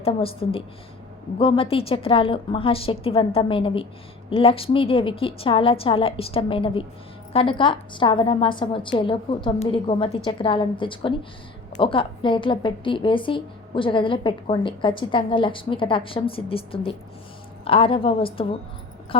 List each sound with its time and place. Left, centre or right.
0.0 s a woman's voice: left